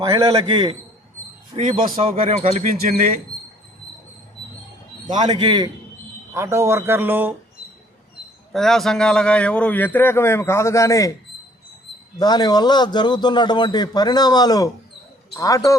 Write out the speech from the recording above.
మహిళలకి free bus సౌకర్యం కల్పించింది. దానికి ఆటో వర్కర్లు, ప్రజా సంఘాలుగా ఎవరు వ్యతిరేకమేమి కాదు, కానీ దానివల్ల జరుగుతున్నటువంటి పరిణామాలు ఆటో.